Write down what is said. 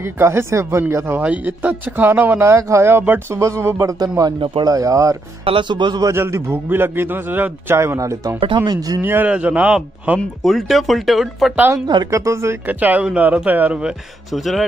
कि काहे शेफ बन गया था भाई, इतना अच्छा खाना बनाया खाया, बट सुबह सुबह बर्तन मांजना पड़ा यार। साला सुबह सुबह जल्दी भूख भी लग गई तो मैं सोचा चाय बना लेता हूँ। बट हम इंजीनियर है जनाब, हम उल्टे पुल्टे उटपटांग हरकतों से चाय बना रहा था यार। मैं सोच रहा।